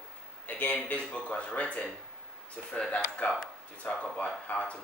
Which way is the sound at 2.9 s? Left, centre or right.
Left.